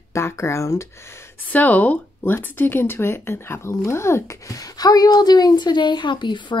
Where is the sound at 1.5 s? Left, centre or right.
Left.